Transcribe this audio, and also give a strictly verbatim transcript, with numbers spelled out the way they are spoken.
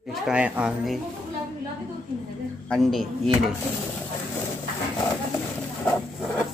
इसका है आंडे अंडे, ये रे।